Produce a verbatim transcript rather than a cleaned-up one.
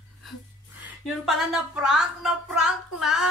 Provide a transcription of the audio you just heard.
Yun pala na prank, na prank lang.